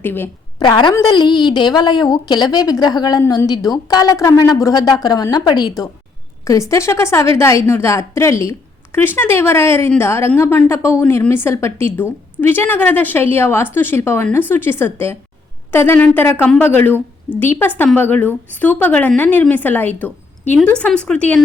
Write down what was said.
ಪ್ರಾರಂಭದಲ್ಲಿ ಈ ದೇವಾಲಯವು ಕೆಲವೇ ವಿಗ್ರಹಗಳನ್ನೊಂದಿದ್ದು ಕಾಲಕ್ರಮೇಣ ಬೃಹದಾಕಾರವನ್ನು ಪಡೆಯಿತು. ಕ್ರಿಸ್ತಶಕ 1510ರಲ್ಲಿ ಕೃಷ್ಣದೇವರಾಯರಿಂದ ರಂಗಮಂಟಪವು ನಿರ್ಮಿಸಲ್ಪಟ್ಟಿದ್ದು ವಿಜಯನಗರದ ಶೈಲಿಯ ವಾಸ್ತುಶಿಲ್ಪವನ್ನು ಸೂಚಿಸುತ್ತೆ. ತದನಂತರ ಕಂಬಗಳು, ದೀಪಸ್ತಂಭಗಳು, ಸ್ತೂಪಗಳನ್ನು ನಿರ್ಮಿಸಲಾಯಿತು. ಹಿಂದೂ ಸಂಸ್ಕೃತಿಯನ್ನು.